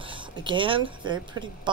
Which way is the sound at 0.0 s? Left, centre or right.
Centre.